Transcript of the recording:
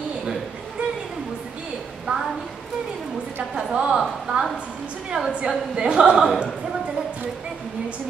네. 흔들리는 모습이 마음이 흔들리는 모습 같아서 마음 지진 춤이라고 지었는데요. 네. 세 번째는 절대 비밀 춤.